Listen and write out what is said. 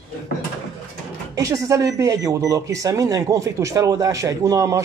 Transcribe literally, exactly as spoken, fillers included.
És ez az előbbi egy jó dolog, hiszen minden konfliktus feloldása egy unalmas,